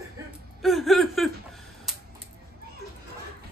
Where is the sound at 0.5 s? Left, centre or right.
Centre.